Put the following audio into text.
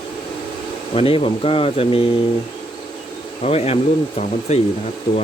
วันนี้ผมก็จะมี Power Amp รุ่น 2004 นะครับ ตัว